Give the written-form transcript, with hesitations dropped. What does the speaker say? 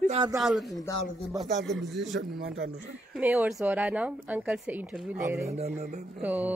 मैं और जोरा ना अंकल से इंटरव्यू ले रहे हैं। तो।